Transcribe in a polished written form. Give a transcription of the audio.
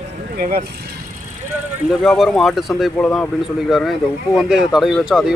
இந்த வியாபாரம் ஆட்டு சந்தை போல தான் அப்படின்னு சொல்லிக்கிறாருங்க. இந்த உப்பு வந்து தடவி வச்சா அதிக.